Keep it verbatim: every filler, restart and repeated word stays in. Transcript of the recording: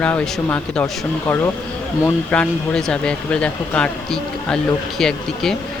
এসো মাকে দর্শন করো, মন প্রাণ ভরে যাবে একেবারে। দেখো কার্তিক আর লক্ষ্মী একদিকে।